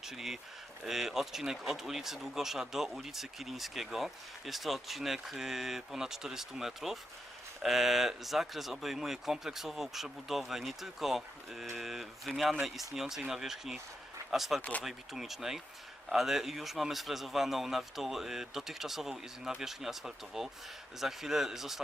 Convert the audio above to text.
Czyli odcinek od ulicy Długosza do ulicy Kilińskiego. Jest to odcinek ponad 400 metrów. Zakres obejmuje kompleksową przebudowę nie tylko wymianę istniejącej nawierzchni asfaltowej, bitumicznej, ale już mamy sfrezowaną tą dotychczasową nawierzchnię asfaltową. Za chwilę zostanie